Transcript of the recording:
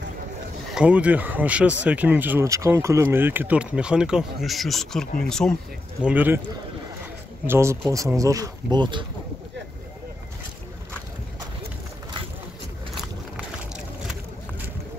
Audi A6, 2000 жылы чыккан, көлөмү 2.4, механика, 340 миң сом, номери жазып алсаңыздар болот.